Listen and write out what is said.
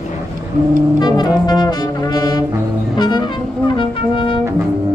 (no speech)